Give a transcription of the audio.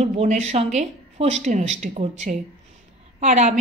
বোনের সঙ্গে ফষ্টি নষ্টি করছে, আর আমি।